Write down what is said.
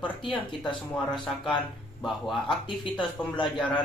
Seperti yang kita semua rasakan bahwa aktivitas pembelajaran